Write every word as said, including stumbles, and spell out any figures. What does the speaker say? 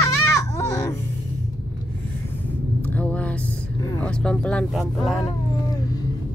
Awas, awas pelan-pelan, pelan-pelan.